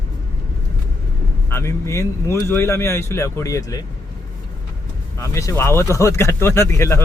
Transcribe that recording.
आम्ही मेन मूळ जोईल आम्ही ऐसुल्या खोडी येतले. आम्ही असे वाहत वाहत कातवनात गेला.